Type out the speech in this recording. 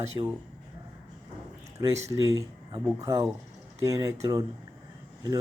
Chrisley Abughaw, Tinitron.